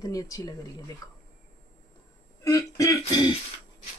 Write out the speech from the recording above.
इतनी अच्छी लग रही है देखो।